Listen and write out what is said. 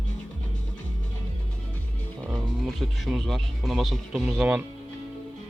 Mute tuşumuz var. Buna basılı tuttuğumuz zaman.